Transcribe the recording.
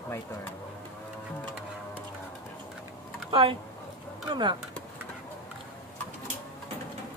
My turn. Ay, ano na?